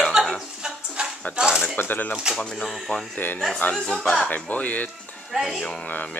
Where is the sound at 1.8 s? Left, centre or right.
Left.